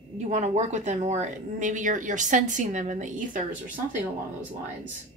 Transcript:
You want to work with them, or maybe you're sensing them in the ethers or something along those lines.